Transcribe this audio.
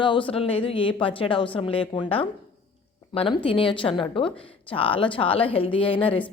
అవసరం లేదు, ఏ పచ్చడి అవసరం లేకుండా మనం తినేయొచ్చు అన్నట్టు. చాలా చాలా హెల్దీ అయిన రెసిపీ.